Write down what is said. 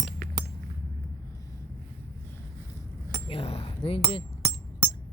야, 너 이제.